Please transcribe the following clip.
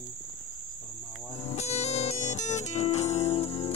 Hermawan.